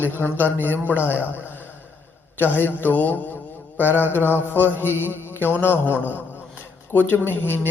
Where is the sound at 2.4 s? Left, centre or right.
Left.